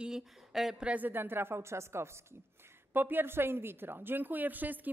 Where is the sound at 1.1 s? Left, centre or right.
Right.